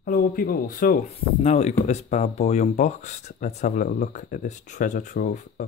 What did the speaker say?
Hello people, so now that you've got this bad boy unboxed, let's have a little look at this treasure trove of